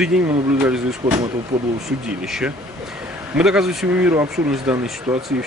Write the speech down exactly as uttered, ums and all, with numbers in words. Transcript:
День мы наблюдали за исходом этого подлого судилища. Мы доказывали всему миру абсурдность данной ситуации.